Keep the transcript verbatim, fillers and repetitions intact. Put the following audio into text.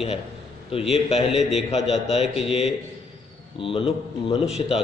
है, तो ये पहले देखा जाता है कि ये मनु मनुष्यता।